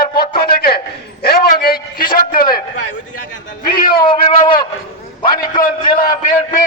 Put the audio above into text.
পক্ষ থেকে এবং এই কৃষক দলের প্রিয় অভিভাবক মানিকগঞ্জ জেলা বিএনপি।